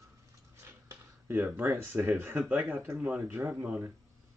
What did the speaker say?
Yeah, Brent said they got their money, drug money.